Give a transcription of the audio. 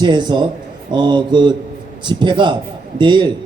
해서 그 집회가 내일.